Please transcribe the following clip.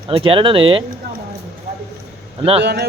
అన్న క్యారెట్ అన్న ఏ అన్నా.